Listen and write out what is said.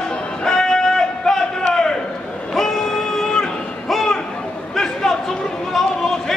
En buiten! Hoor, hoor! De stadsomroep van Almeloos.